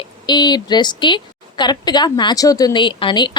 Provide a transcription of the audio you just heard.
ఈ డ్రెస్కి కరెక్ట్గా మ్యాచ్ అవుతుంది అని.